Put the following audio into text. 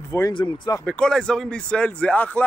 גבוהים זה מוצלח, בכל האזורים בישראל זה אחלה.